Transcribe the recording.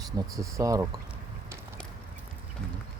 На цесарок.